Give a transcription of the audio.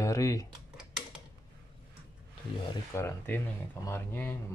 Hari 7 hari karantina, ini kamarnya.